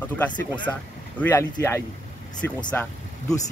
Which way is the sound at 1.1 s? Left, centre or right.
Centre.